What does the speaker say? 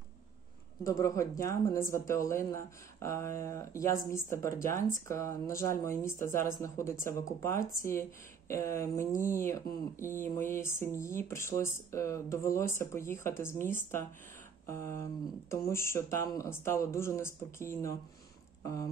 Доброго дня, мене звати Олена, я з міста Бердянська. На жаль, моє місто зараз знаходиться в окупації. Мені і моїй сім'ї довелося поїхати з міста, тому що там стало дуже неспокійно.